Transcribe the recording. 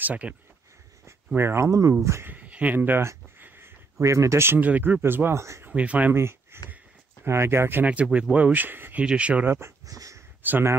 Second, we are on the move, and we have an addition to the group as well. We finally got connected with Woj. He just showed up. So now